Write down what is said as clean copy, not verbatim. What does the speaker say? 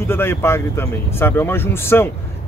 Da Epagri também, sabe? É uma junção.